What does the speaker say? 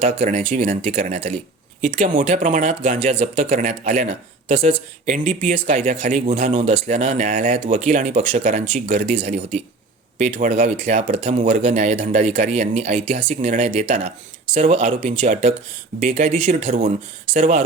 करण्याची विनंती करण्यात आली. इतक्या मोठ्या प्रमाणात गांजा जप्त करण्यात आल्यानं तसंच NDPS कायद्याखाली गुन्हा नोंद असल्यानं न्यायालयात वकील आणि पक्षकारांची गर्दी झाली होती. पेठवडगाव इथल्या प्रथम वर्ग न्यायदंडाधिकारी यांनी ऐतिहासिक निर्णय देताना सर्व आरोपींची अटक बेकायदेशीर ठरवून सर्व.